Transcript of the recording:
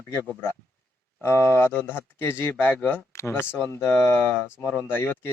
ಕೊಟ್ಟಿಗೆ ಗೊಬ್ಬರ ಅದೊಂದು 10 KG bag plus ಒಂದು ಸುಮಾರು ಒಂದು 50 ಕೆಜಿ.